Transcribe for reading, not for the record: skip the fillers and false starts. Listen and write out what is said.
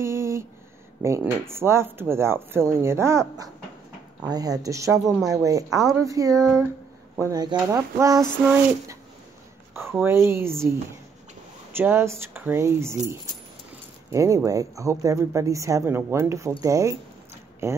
Maintenance left without filling it up. I had to shovel my way out of here when I got up last night. Crazy. Just crazy. Anyway, I hope everybody's having a wonderful day.